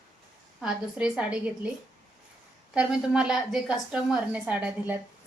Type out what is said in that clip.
हा दुसरी साडी घेतली. तर मी तुम्हाला जे कस्टमरने साड्या दिल्यात.